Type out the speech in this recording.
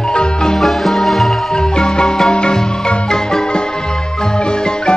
(no speech)